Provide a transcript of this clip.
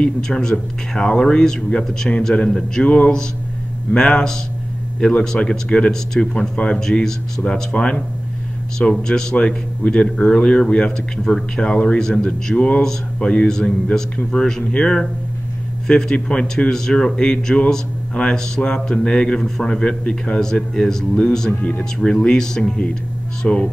Heat in terms of calories, we have to change that into joules. Mass, it looks like it's good, it's 2.5 G's, so that's fine. So just like we did earlier, we have to convert calories into joules by using this conversion here, 50.208 joules, and I slapped a negative in front of it because it is losing heat, it's releasing heat. So